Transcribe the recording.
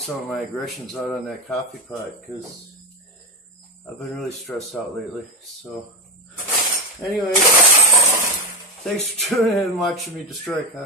Some of my aggressions out on that coffee pot because I've been really stressed out lately. So anyway, thanks for tuning in and watching me destroy coffee.